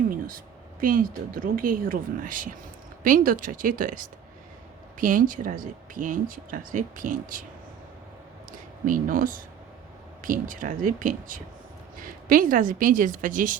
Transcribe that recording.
Minus 5 do drugiej równa się. 5 do trzeciej to jest 5 razy 5 razy 5 minus 5 razy 5. 5 razy 5 jest 20.